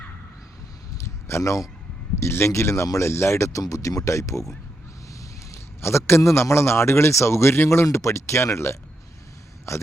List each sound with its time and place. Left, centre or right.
1.0 s a sound: left
2.2 s speech: left
3.6 s a man's voice: left